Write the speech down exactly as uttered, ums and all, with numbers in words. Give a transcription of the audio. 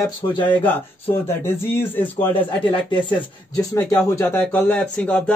हो जाएगा। So the disease is called as atelectasis, जिसमें क्या हो जाता है, collapsing of the.